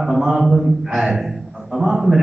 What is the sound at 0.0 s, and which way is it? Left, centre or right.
A man's voice, centre.